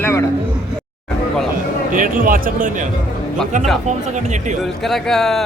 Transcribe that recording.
തിയേറ്ററിൽ വാച്ചബിൾ തന്നെയാണ്. ദുൽഖറിന്റെ പെർഫോമൻസ് ഒക്കെ കണ്ട് ഞെട്ടിയോ? ദുൽഖറൊക്കെ.